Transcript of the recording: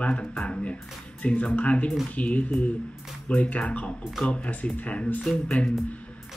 บ้านต่างๆเนี่ยสิ่งสำคัญที่เป็น key ก็คือบริการของ Google Assistant ซึ่งเป็น